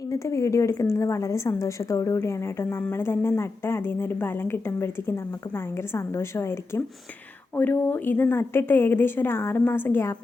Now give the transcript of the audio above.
ഇന്നത്തെ വീഡിയോ എടുക്കുന്നത് വളരെ സന്തോഷത്തോടു കൂടിയാണ് കേട്ടോ. നമ്മൾ തന്നെ നട്ട് അതിൽ നിന്നൊരു ഫലം കിട്ടുമ്പോഴത്തേക്കും നമുക്ക് ഭയങ്കര സന്തോഷമായിരിക്കും. ഇത് നട്ടിട്ട് ഏകദേശം ഒരു 6 മാസം ഗ്യാപ്പ്.